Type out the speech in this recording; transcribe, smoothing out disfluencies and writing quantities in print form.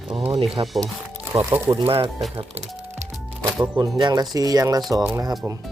อ๋อนี่ครับผมขอบพระคุณมากนะครับผม ขอบพระคุณอย่างละ4อย่างละ2นะครับผม